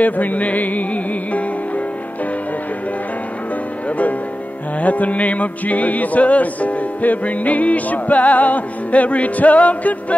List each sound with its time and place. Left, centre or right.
0.0 s music: left
4.7 s music: left